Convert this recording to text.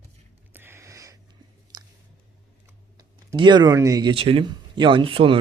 Diğer örneğe geçelim. Yani son örnek.